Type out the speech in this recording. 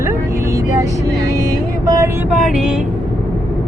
ঈদ আসে বাড়ি বাড়ি।